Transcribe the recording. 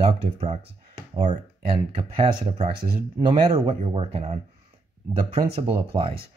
Inductive proxy and capacitive proxies, no matter what you're working on, the principle applies.